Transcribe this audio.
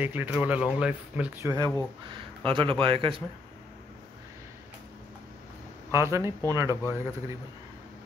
1 litre वाला long life milk जो है वो आधा डब्बा आएगा इसमें, आधा नहीं पौना डब्बा आएगा तकरीबन।